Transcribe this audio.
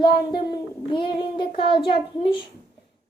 London'ın bir yerinde kalacakmış.